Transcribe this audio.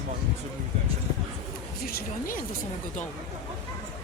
Widzisz, czyli on nie jest do samego dołu.